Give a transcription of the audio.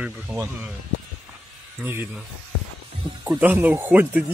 Вон. Не видно. Куда она уходит? Иди.